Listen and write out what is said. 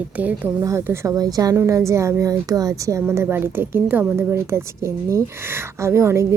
তোমরা হয়তো সবাই জানো না যে আমি হয়তো আছি আমাদের বাড়িতে, কিন্তু আমাদের বাড়িতে আজকে নেই। আমি অনেকদিন।